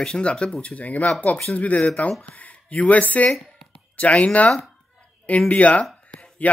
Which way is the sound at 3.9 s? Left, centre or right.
Left.